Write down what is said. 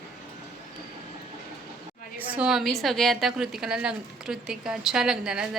So आम्ही सगळे आता कृतिकाच्या लग्नाला.